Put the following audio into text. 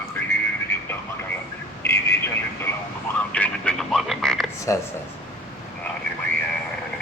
తెలియదు చెప్తాను మాకు అలా ఈ దేశాలు ఇంతలా ఉండకూడదు తెలియదండి మాకు. Sir sir. అరే.